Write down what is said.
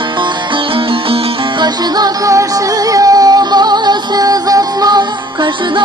Karşıdan karşıya bana söz atma. Karşıdan.